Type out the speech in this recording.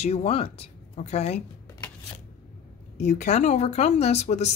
you want, okay? You can overcome this with a